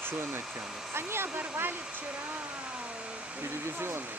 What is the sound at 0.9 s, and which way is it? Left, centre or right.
Speech, right.